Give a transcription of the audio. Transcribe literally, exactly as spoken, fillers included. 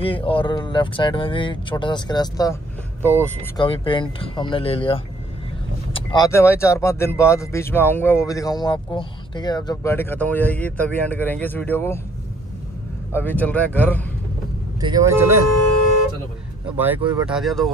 और left side में भी छोटा सा स्क्रैच था, तो उस, उसका भी पेंट हमने ले लिया। आते हैं भाई चार पाँच दिन बाद, बीच में आऊँगा वो भी दिखाऊंगा आपको, ठीक है। अब जब गाड़ी ख़त्म हो जाएगी तभी एंड करेंगे इस वीडियो को। अभी चल रहे हैं घर, ठीक है भाई, चले चलो भाई। भाई को भी बैठा दिया तो।